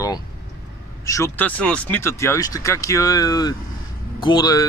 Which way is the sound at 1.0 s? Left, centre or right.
Centre.